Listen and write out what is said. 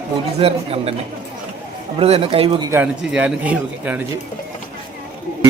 പോലീസുകാരൻ കണ്ടെന്നെ. അവിടെ തന്നെ കൈപൊക്കി കാണിച്ച്, ഞാനും കൈപൊക്കി കാണിച്ച്.